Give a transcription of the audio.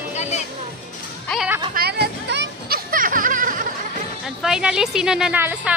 Galit. Ay, nakakain na. And finally, sino nanalo sa